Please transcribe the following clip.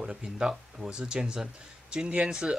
我的频道，我是健身。今天是。